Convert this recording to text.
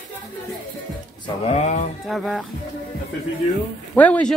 Ça va? Ça va. T'as fait vidéo? Oui, je.